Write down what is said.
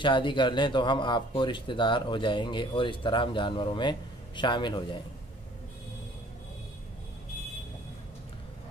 शादी कर लें तो हम आपको रिश्तेदार हो जाएंगे और इस तरह हम जानवरों में शामिल हो जाएंगे।